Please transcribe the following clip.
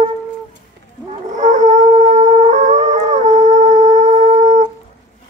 (no speech)